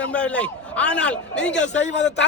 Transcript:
விரும்பவில்லை. ஆனால் நீங்கள் செய்வது.